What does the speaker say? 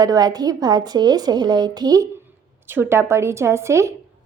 કરવાથી ભાત છે એ સહેલાઈથી છૂટા પડી જશે.